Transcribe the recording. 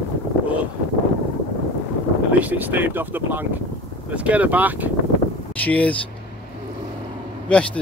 But at least it staved off the blank. Let's get her back. She is. Rest